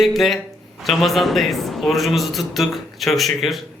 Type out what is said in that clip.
Öncelikle Ramazan'dayız. Orucumuzu tuttuk çok şükür.